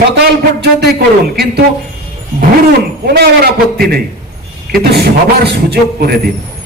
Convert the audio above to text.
সকাল পর্যন্তই করুন, কিন্তু ঘুরুন, কোনো আমার আপত্তি নেই, কিন্তু সবার সুযোগ করে দিন।